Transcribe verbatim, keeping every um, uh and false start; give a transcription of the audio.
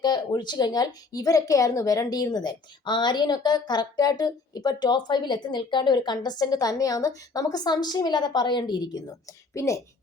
ഒഴിച്ചു കഴിഞ്ഞാൽ ഇവരൊക്കെയായിരുന്നു വരേണ്ടിയിരുന്നത്. ആര്യനൊക്കെ കറക്റ്റായിട്ട് ഇപ്പോൾ ടോപ്പ് ഫൈവിൽ എത്തി നിൽക്കേണ്ട ഒരു കണ്ടസ്റ്റന്റ് തന്നെയാണ്, നമുക്ക് സംശയമില്ലാതെ പറയേണ്ടിയിരിക്കുന്നു. പിന്നെ.